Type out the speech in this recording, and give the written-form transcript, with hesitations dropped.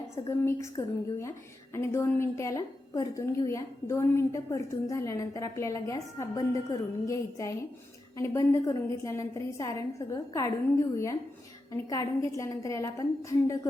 सगळं मिक्स करून घेऊया आणि 2 मिनटं याला परतून घेऊया. 2 मिनटं परतून झाल्यानंतर आपल्याला गॅस हा बंद करून घ्यायचा आहे आणि बंद करून घेतल्यानंतर हे सारण सगळं काढून घेऊया आणि काढून घेतल्यानंतर याला आपण थंड.